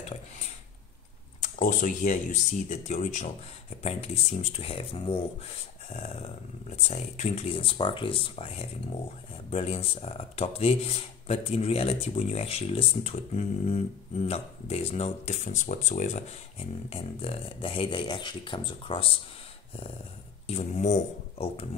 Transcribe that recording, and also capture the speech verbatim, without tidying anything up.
Way. Also here you see that the original apparently seems to have more, um, let's say, twinklies and sparklies by having more uh, brilliance uh, up top there. But in reality, when you actually listen to it, no, there's no difference whatsoever. And, and uh, the Heyday actually comes across uh, even more open.